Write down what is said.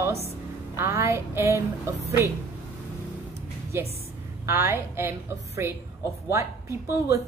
I am afraid. Yes, I am afraid of what people will